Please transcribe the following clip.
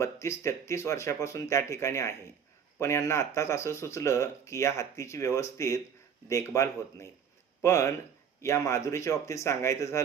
32-33 वर्षापासून त्या ठिकाणी आहे. पण यांना आत्ताच असं सुचलं की या हत्तीची व्यवस्थित देखभाल होत नाही. पण या माधुरीच्या बाबतीत सांगायचं झालं.